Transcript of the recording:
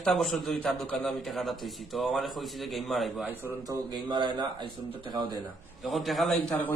একটা বছর ধরি তার দোকানো আমি টেকাটা থইছি। তো আমারে কইছে যে গেম মারাইবো, আইজ পর্যন্ত গেম মারায় না, আইজ পর্যন্ত টেকাও দেয় না। এখন টেকা লাগি তারে।